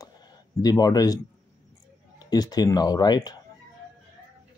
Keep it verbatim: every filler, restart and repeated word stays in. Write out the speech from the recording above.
The border is, is thin now, right?